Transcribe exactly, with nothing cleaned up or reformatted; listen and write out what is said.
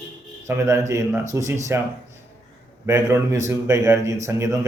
സംവിധാനം ചെയ്യുന്ന Sushin Shyam background music കൈകാര്യം ചെയ്യുന്ന സംഗീതം.